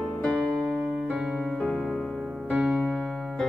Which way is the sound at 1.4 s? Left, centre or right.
Centre.